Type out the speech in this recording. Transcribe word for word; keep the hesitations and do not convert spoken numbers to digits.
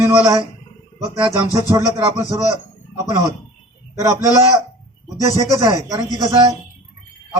युनियनवाला आहे. फक्त हा जामशेद सोडला तर आपण सर्व आपण आहोत. तर आपल्याला उद्देश एकच आहे, कारण की कसं आहे.